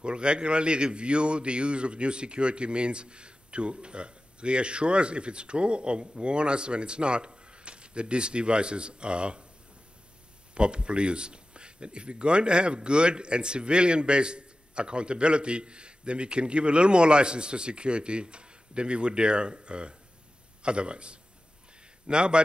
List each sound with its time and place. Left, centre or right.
0.0 s speech: right
10.5 s a man's voice: right